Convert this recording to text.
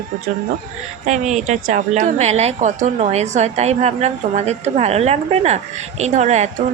প্রচণ্ড, তাই আমি এটা চাপলাম। মেলায় কত নয়েজ হয়, তাই ভাবলাম তোমাদের তো ভালো লাগবে না, এই ধরো এত।